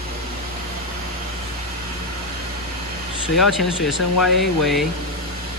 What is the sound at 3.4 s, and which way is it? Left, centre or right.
Speech, centre.